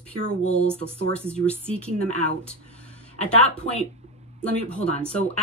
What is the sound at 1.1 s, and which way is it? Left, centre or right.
Speech, centre.